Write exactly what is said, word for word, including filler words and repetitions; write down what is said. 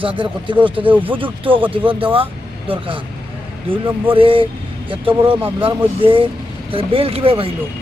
তাদের ক্ষতিগ্রস্তদের উপযুক্ত ক্ষতিপূরণ দেওয়া দরকার। দুই নম্বরে, এত বড় মামলার মধ্যে তাদের বেল কীভাবে পাইল?